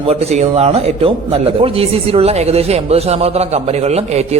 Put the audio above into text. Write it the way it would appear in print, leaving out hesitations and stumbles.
Convert ചെയ്യുന്നതാണ് ഏറ്റവും നല്ലത്. ഇപ്പോൾ ജിസിസിയിലുള്ള ഏകദേശം 80 ശതമാനത്തോളം കമ്പനികളിലും ATS.